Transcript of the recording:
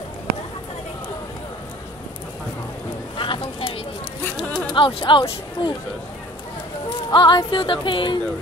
Ah, don't care already. Ouch, ouch. Ooh. Oh, I feel the pain.